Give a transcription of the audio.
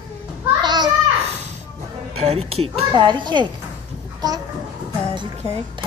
Patty cake. Patty cake. Patty cake.